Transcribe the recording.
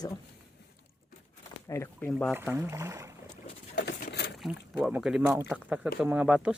Oh. Ay, dako yung batang. No? Wa magkalima ang taktak sa itong mga batos.